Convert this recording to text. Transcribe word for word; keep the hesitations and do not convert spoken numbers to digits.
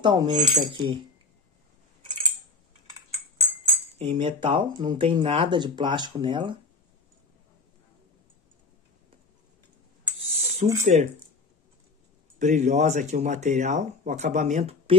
Totalmente aqui em metal, não tem nada de plástico nela. Super brilhosa aqui o material, o acabamento